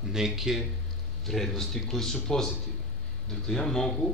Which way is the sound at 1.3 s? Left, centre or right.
Centre.